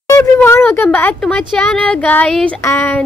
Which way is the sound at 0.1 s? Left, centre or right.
Centre.